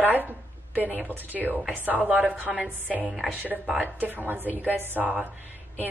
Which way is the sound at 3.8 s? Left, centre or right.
Right.